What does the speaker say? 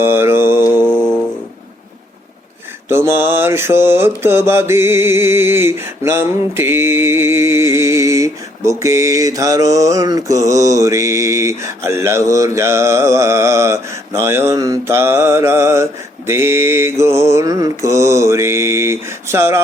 করো। তোমার সত্যবাদী নামটি বুকে ধারণ করে আল্লাহর দেওয়া নয়ন তারা দে গ্রহণ করে সারা।